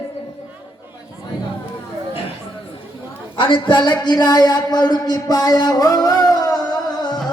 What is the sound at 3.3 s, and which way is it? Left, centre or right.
Speech, left.